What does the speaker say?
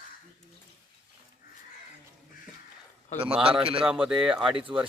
तर मतदान केलंय. महाराष्ट्रामध्ये 2.5 वर्ष.